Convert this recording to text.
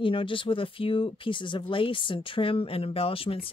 You know, just with a few pieces of lace and trim and embellishments.